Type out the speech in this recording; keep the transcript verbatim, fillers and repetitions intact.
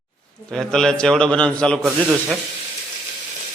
તો હેતલે ચેવડો બનાવવાનું ચાલુ કરી દીધું છે.